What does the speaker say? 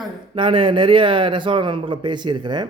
நான் நிறைய நெசவாளர் நண்பர்களை பேசியிருக்கிறேன்.